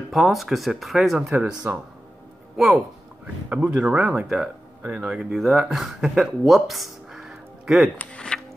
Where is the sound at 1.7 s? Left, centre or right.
Right.